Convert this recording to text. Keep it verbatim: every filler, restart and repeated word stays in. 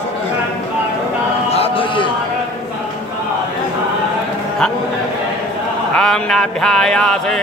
हाथ धोइए। ओम नाभ्यायासे।